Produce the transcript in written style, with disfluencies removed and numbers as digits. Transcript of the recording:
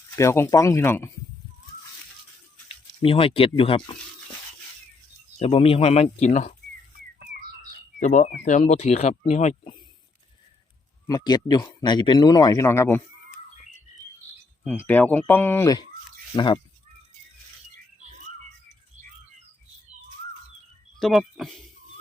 เปียวกองป้องพี่น้อง มีห้อยเกล็ดอยู่ครับ แต่บ่มีห้อยมันกินเนาะ แต่มันบ่ถือครับ มีห้อย มาเก็ดอยู่น่าจะเป็นหนูหน่อยพี่น้องครับผม แปลวกองป้องเลยนะครับ แต่ว่า